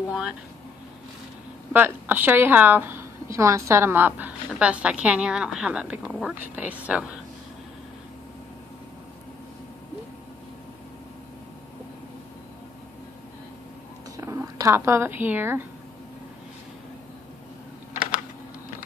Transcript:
Want. But I'll show you how you want to set them up the best I can here. I don't have that big of a workspace, so on top of it here.